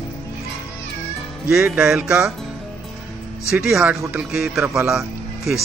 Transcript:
ये डायल का city heart hotel की तरफ वाला फेस।